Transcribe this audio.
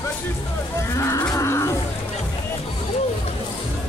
(no speech)